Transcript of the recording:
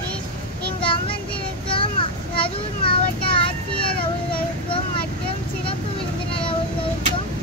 இங்கு அமர்ந்திருக்கும் கரூர் மாவட்ட ஆட்சியர் அவர்களுக்கும் மற்றும் சிறப்பு விருந்தினர் அவர்களுக்கும்.